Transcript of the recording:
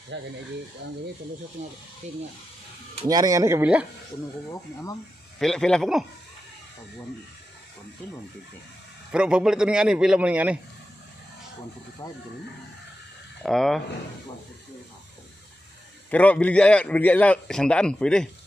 Ya kani gi ang gabi palusot nga king nga. Nyari ani kabilya? Puno ko buok ni amang. Pila pila pok no? Pag 1 110 150. Pero pagpalit ning ani pila mo ning ani? 145 kini. Ah. 140. Pero bili dia 100 pwede.